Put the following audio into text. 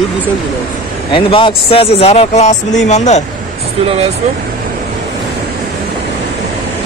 Desam to'laysiz. Endi balki sizga zarar qilasizmi deyman-da. Siz to'lamaysizmi?